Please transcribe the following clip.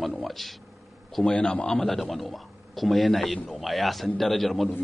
Manoma ce, kuma yana mu'amala da manoma, kuma yana yin noma, ya san darajar manomi.